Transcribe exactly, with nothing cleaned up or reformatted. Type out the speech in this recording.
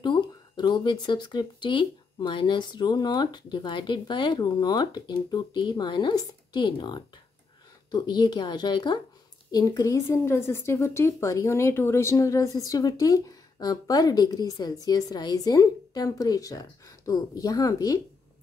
To rho with subscript T minus rho naught divided by rho naught into T minus T naught. तो ये क्या आ जाएगा? Increase in resistivity per unit original resistivity per degree Celsius rise in temperature. तो यहाँ भी।